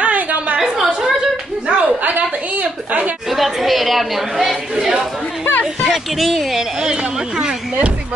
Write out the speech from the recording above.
I ain't gonna mind. It's my charger? No, I got the end. We about to head out now. Pack it in. Hey. My car is messy, but.